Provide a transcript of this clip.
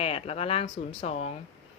8 แล้วก็ล่าง 02